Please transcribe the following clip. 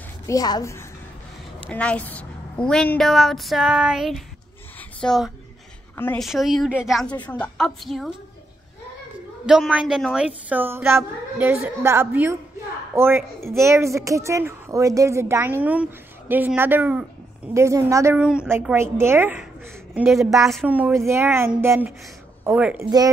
We have a nice window outside. So I'm going to show you the downstairs from the up view. Don't mind the noise. So there's the up view, or there's the kitchen, or there's the dining room. There's another room like right there, and there's a bathroom over there, and then over there.